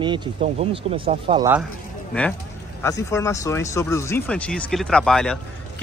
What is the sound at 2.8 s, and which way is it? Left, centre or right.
Speech, centre.